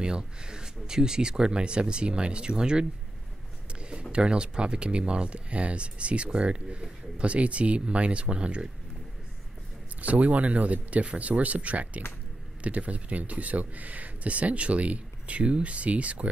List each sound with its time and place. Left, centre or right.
0.0 s speech: right
4.1 s speech: right
10.0 s speech: right